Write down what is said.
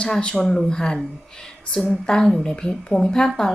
ชาชนลูฮัน ซึ่งตั้งอยู่ในภูมิภาคตอน